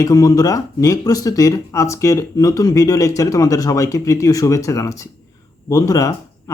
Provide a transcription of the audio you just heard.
আলাইকুম বন্ধুরা, নিয়োগ প্রস্তুতির আজকের নতুন ভিডিও লেকচারে তোমাদের সবাইকে প্রীতি ও শুভেচ্ছা জানাচ্ছি। বন্ধুরা,